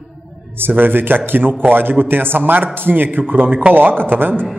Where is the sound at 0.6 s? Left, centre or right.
Right.